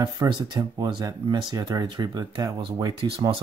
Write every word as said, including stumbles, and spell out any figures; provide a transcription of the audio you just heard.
My first attempt was at Messier thirty-three, but that was way too small. So